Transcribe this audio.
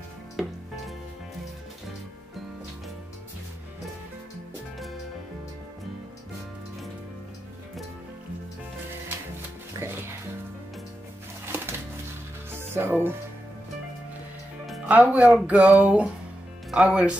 Okay, so I will